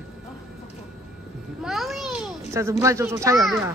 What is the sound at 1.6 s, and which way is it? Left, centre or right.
A child's voice, centre.